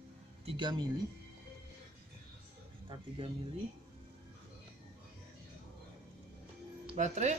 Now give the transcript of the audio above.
3 mili. Sekitar 3 mili. Baterai.